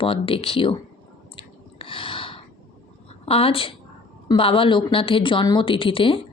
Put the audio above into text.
পথ দেখিও। আজ বাবা লোকনাথের জন্মতিথিতে।